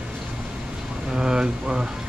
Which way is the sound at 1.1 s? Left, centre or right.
Centre.